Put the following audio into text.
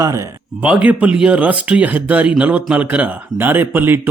ಬಾಗೇಪಲ್ಲಿಯ ರಾಷ್ಟ್ರೀಯ ಹೆದ್ದಾರಿ 44ರ ನಾರೇಪಲ್ಲಿ.